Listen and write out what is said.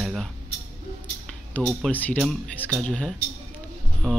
तो ऊपर सीरम इसका जो है।